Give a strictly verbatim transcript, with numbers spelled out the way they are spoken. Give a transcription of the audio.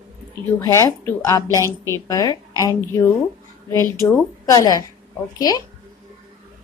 You have to a blank paper and you will do color. Okay.